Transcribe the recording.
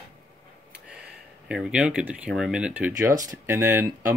Here we go. Give the camera a minute to adjust. And then I'm